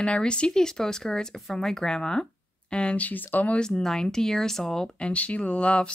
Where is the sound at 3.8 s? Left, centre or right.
Centre.